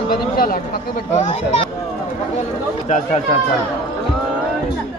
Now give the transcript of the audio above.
10 నిమిషాలు అటు పక్కకు పెట్టుకో. చాలు చాలు చాలు చాలు.